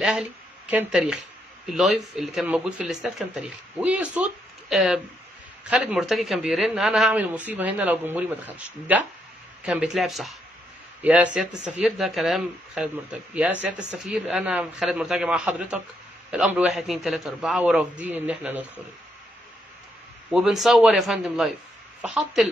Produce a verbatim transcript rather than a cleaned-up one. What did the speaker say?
الأهلي كان تاريخي، ال live اللي كان موجود في الاستاد كان تاريخي، وصوت آه، خالد مرتجي كان بيرن أنا هعمل مصيبة هنا لو جمهوري ما دخلش. ده كان بيتلعب صح. يا سيادة السفير، ده كلام خالد مرتجي، يا سيادة السفير أنا خالد مرتجي مع حضرتك، الأمر واحد اتنين تلاتة أربعة، ورافضين ان إحنا ندخل وبنصور يا فندم live. فحط.